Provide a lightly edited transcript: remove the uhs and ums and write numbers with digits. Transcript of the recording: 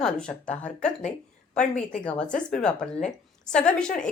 घालू शकता, हरकत नाही, पण मी इथे गव्हाचंच पीठ वापरलेलं आहे. सगळं मिश्रण.